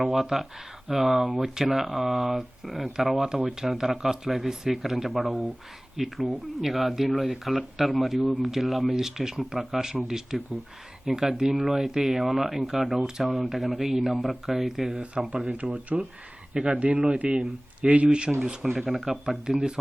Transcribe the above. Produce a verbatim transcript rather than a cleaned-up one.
తర్వాత వచ్చిన తర్వాత వచ్చిన దరఖాస్తులు అయితే స్వీకరించబడవు. ఇట్లు ఇక దీనిలో ఇది కలెక్టర్ మరియు జిల్లా మెజిస్ట్రేషన్, ప్రకాశం డిస్టిక్. ఇంకా దీనిలో అయితే ఏమైనా ఇంకా డౌట్స్ ఏమైనా ఉంటే కనుక ఈ నెంబర్కి అయితే సంప్రదించవచ్చు. ఇక దీనిలో అయితే ఏజ్ విషయం చూసుకుంటే కనుక పద్దెనిమిది.